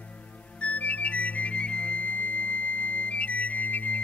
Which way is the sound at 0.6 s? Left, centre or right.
Left.